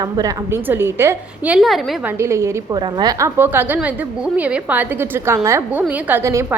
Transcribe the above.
நம்புறேன் அப்படின்னு சொல்லிட்டு எல்லாருமே வண்டியில் ஏறி போகிறாங்க. அப்போது ககன் வந்து பூமியவே பார்த்துக்கிட்டு இருக்காங்க. பூமியும் ககனையும்.